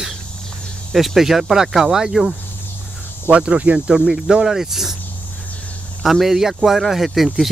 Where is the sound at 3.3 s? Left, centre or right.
Right.